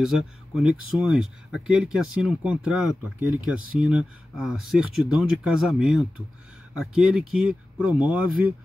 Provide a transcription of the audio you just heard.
Conexões, aquele que assina um contrato, aquele que assina a certidão de casamento, aquele que promove